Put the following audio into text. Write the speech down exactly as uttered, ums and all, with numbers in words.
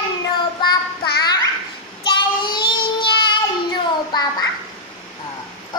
No papa. Telling no papa.